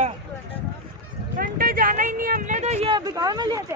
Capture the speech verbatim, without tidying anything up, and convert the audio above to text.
घंटे जाना ही नहीं हमने तो, ये बेकार में लिया।